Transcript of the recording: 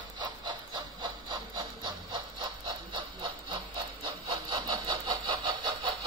(no speech)